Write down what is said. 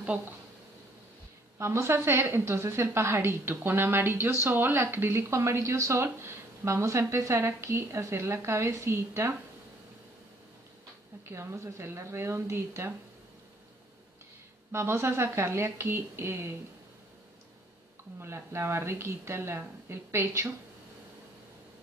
Poco. Vamos a hacer entonces el pajarito con amarillo sol, acrílico amarillo sol. Vamos a empezar aquí a hacer la cabecita. Aquí vamos a hacer la redondita. Vamos a sacarle aquí como la barriguita, el pecho.